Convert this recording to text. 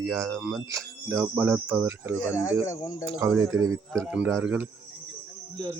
முடியாமல் இந்த வளர்ப்பவர்கள் வந்து கவலை தெரிவித்திருக்கின்றார்கள்.